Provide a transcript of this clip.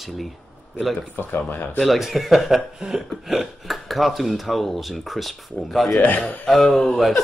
Silly. They're like Get the fuck out of my house. They're like cartoon towels in crisp form. Yeah. Oh, I